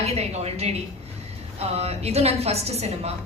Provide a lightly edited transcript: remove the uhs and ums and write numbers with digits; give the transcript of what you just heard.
ಆಗಿದೆ ಈಗ ಆಲ್ರೆಡಿ. ಇದು ನನ್ನ ಫಸ್ಟ್ ಸಿನಿಮಾ.